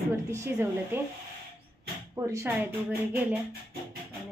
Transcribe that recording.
वरती शिजवलं ते. पोरी शाळेत वगैरे गेल्या. आणि